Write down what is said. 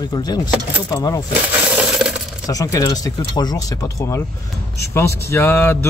Récolté, donc c'est plutôt pas mal en fait. Sachant qu'elle est restée que 3 jours, c'est pas trop mal. Je pense qu'il y a 2